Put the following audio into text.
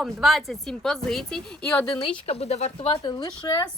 27 позицій, і одиничка буде вартувати лише